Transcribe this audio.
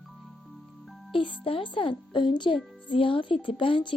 İstersen önce ziyafeti ben